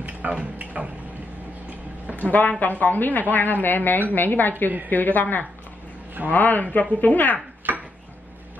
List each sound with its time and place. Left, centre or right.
0.3 s speech: right
2.1 s a woman's voice: left
7.7 s a sound: right